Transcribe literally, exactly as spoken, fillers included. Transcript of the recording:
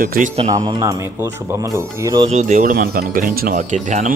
క్రీస్తు నామమున మీకు శుభములు. ఈరోజు దేవుడు మనకు అనుగ్రహించిన వాక్య ధ్యానం.